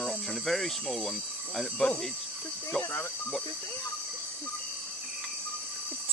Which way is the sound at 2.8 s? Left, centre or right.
Left.